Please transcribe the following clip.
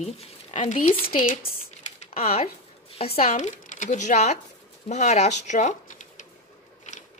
And these states are Assam, Gujarat, Maharashtra.